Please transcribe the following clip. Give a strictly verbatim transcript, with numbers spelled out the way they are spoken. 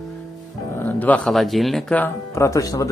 Два холодильника, проточно.